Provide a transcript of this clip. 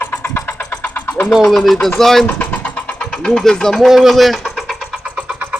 Оновлений дизайн. Люди замовили.